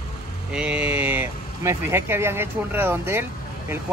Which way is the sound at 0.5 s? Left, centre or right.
Centre.